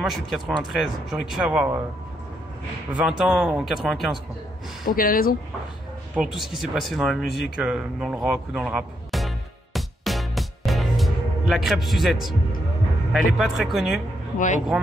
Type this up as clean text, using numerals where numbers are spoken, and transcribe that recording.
Moi, je suis de 93. J'aurais kiffé avoir 20 ans en 95, quoi. Pour quelle raison? Pour tout ce qui s'est passé dans la musique, dans le rock ou dans le rap. La crêpe Suzette. Elle est pas très connue. Ouais. Au grand